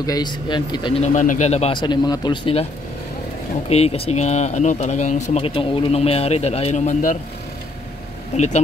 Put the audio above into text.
Guys, yan, kita nyo naman naglalabasan yung mga tools nila. Okay, kasi nga ano, talagang sumakit yung ulo ng may-ari dahil ayaw ng mandar. Palit lang.